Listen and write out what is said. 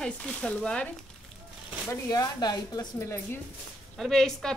इसकी सलवार बढ़िया 2.5 प्लस मिलेगी। और वे इसका।